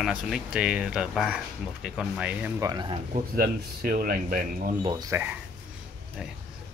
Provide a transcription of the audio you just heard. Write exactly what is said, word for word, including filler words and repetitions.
Panasonic tê rờ ba, một cái con máy em gọi là hàng quốc dân, siêu lành bền, ngon bổ rẻ. Đấy.